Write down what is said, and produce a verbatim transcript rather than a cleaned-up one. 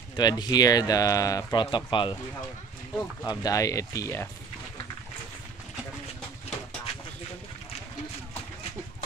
To adhere the protocol of the I A T F.